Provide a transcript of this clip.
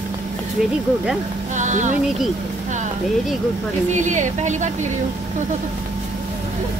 It's very good, huh? Immunity. Very good for इसीलिए पहली बार P रही हूँ।